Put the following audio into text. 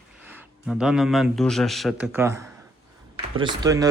На даний момент дуже ще така пристойна.